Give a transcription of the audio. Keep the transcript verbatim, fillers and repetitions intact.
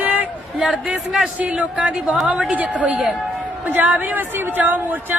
لڑدے سنگھرشی لوکاں دی بہت وڈی جت ہوئی ہے۔ پنجاب یونیورسٹی بچاؤ مورچہ۔